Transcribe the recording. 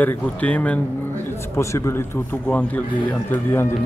Very good team, and it's possible to go until the end.